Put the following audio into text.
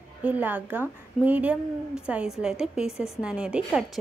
ఇలాగా మీడియం సైజులో అయితే పీసెస్ అనేది కట్.